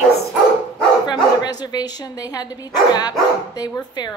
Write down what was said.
From the reservation, they had to be trapped. They were feral.